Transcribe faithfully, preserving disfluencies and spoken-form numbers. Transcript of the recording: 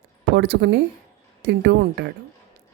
పొడుచుకుని తింటూ ఉంటాడు.